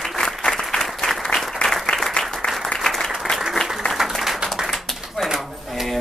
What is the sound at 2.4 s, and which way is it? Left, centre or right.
Applause, left.